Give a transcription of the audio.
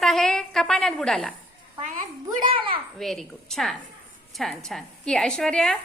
आहे का पाण्यात बुडाला? पाण्यात बुडाला. व्हेरी गुड, छान छान छान. ये ऐश्वर्या.